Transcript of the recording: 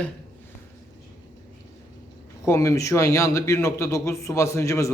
Kombimiz şu an yandı. 1.9 su basıncımız var.